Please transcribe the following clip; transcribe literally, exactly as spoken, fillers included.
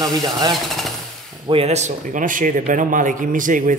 Novità, eh? Voi adesso mi conoscete bene o male, chi mi segue.